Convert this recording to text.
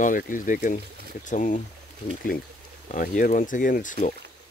At least they can get some inkling. Here once again it's slow.